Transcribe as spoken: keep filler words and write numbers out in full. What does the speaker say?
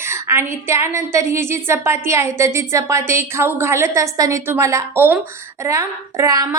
आणि त्यानंतर ही जी चपाती आहे तर ती चपाती खाऊ घालत असताना तुम्हाला ओम राम रामा.